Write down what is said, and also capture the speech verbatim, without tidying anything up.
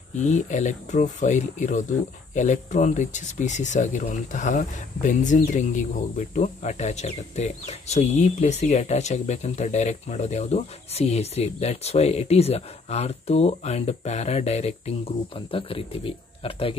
ಈ ಎಲೆಕ್ಟ್ರೋಫೈಲ್ ಇರೋದು electron rich species ಆಗಿರುವಂತಹ ಬೆನ್ಸಿನ್ ರಿಂಗಿಗೆ ಹೋಗ್ಬಿಟ್ಟು ಅಟ್ಯಾಚ್ ಆಗುತ್ತೆ. ಸೊ ಈ ಪ್ಲೇಸಿಗೆ ಅಟ್ಯಾಚ್ ಆಗಬೇಕಂತ ಡೈರೆಕ್ಟ್ ಮಾಡೋದು ಯಾವುದು? C H three. That's why it is ortho and para directing group ಅಂತ ಕರಿತೀವಿ. ಅರ್ಥ.